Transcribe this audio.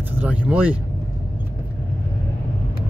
Dragi moji.